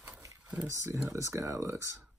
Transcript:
Let's see how this guy looks.